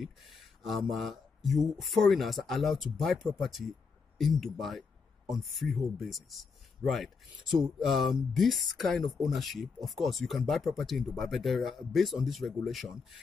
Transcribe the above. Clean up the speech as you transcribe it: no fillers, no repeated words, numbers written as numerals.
You foreigners are allowed to buy property in Dubai on freehold basis. Right. So this kind of ownership, of course, you can buy property in Dubai, but there are, based on this regulation,